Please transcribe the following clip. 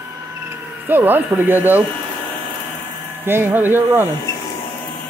Still runs pretty good though. Can't even hardly hear it running.